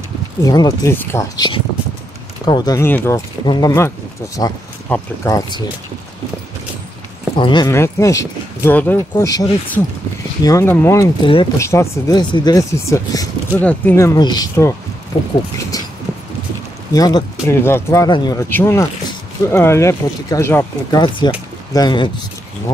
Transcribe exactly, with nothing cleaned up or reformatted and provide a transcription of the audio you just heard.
I onda ti iskače. Kao da nije dostupno, onda makni to sa aplikacije. A ne metneš, dodaj u košaricu i onda molim te lijepo šta se desi, desi se to da ti ne možeš to pokupiti. I onda pri zatvaranju računa lijepo ti kaže aplikacija da je nedostupno.